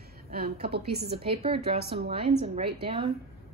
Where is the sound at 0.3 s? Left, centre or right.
Right.